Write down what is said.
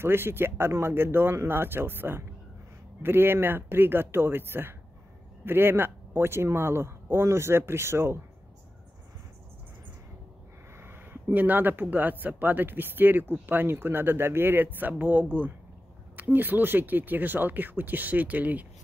Слышите, Армагеддон начался. Время приготовиться. Время очень мало. Он уже пришел. Не надо пугаться, падать в истерику, панику. Надо довериться Богу. Не слушайте этих жалких утешителей.